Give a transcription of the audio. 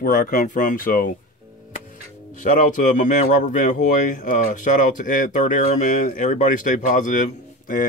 Where I come from. So shout out to my man Robert Van Hoy. Shout out to Ed Third Era, man. Everybody stay positive.